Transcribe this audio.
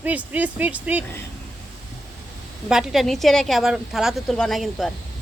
Speed speed speed speed. বাটিটা নিচে রেখে আবার থালাতে তুলবা না কিন্তু আর।